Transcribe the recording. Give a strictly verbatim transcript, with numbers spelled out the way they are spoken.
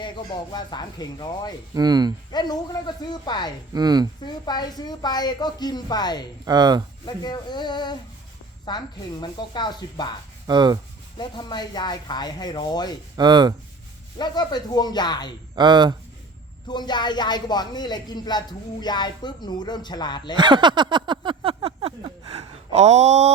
ก็บอกว่าสามเข่งร้อย อืม แล้วหนูก็เลยก็ซื้อไป อืม ซื้อไปซื้อไปก็กินไป เออ แล้วแกเออสามเข่งมันก็เก้าสิบบาท เออ แล้วทำไมยายขายให้ร้อย เออ แล้วก็ไปทวงยาย เออ ทวงยายยายก็บอกนี่แหละกินปลาทูยายปุ๊บหนูเริ่มฉลาดแล้ว อ๋อ